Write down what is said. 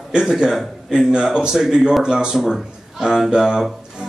Ithaca in upstate New York last summer, and.